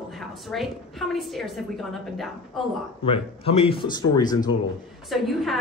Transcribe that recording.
House, right? How many stairs have we gone up and down? A lot. Right. How many stories in total? So you have